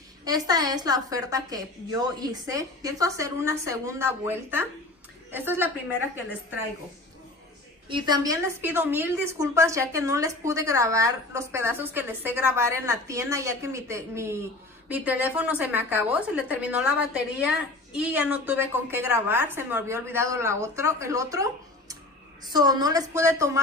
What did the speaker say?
Esta es la oferta que yo hice. Pienso hacer una segunda vuelta. Esta es la primera que les traigo. Y también les pido mil disculpas ya que no les pude grabar los pedazos que les sé grabar en la tienda, ya que mi teléfono se me acabó, se le terminó la batería y ya no tuve con qué grabar. Se me había olvidado el otro. So, no les pude tomar.